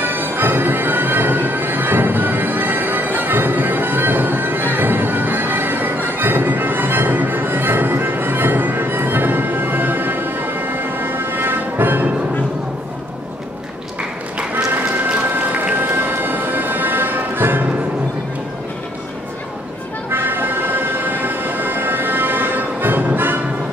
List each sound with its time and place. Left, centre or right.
0.0 s music: right
15.0 s music: right
15.9 s music: right
20.1 s music: right